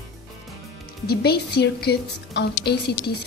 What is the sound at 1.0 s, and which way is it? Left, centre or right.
A woman's voice, left.